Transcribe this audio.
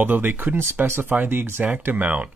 Although they couldn't specify the exact amount.